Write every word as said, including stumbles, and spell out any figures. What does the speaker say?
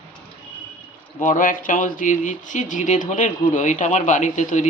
বড় এক চামচ দিয়ে দিচ্ছি জিরে ধনের গুঁড়ো, এটা আমার বাড়িতে তৈরি।